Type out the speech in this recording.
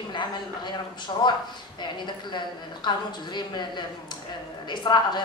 العمل غير المشروع، يعني ذاك القانون تجريم الإثراء غير.